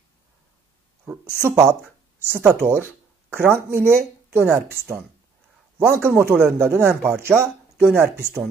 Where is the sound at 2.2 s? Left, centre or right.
Right.